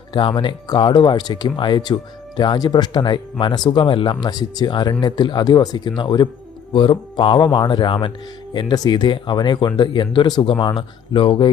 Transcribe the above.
രാമനെ കാടുവാഴ്ചയ്ക്കും അയച്ചു. രാജ്യഭ്രഷ്ടനായി മനസുഖമെല്ലാം നശിച്ച് അരണ്യത്തിൽ അധിവസിക്കുന്ന ഒരു വെറും പാവമാണ് രാമൻ. എന്റെ സീതയെ അവനെ കൊണ്ട് എന്തൊരു സുഖമാണ്.